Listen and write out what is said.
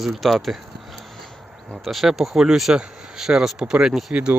Результати. От, а ще похвалюся ще раз в попередніх відео.